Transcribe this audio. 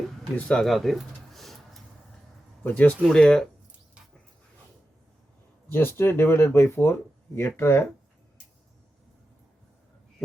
Miss ஆகாது. இப்போ செஸ்டினுடைய chest divided by 4 8.5.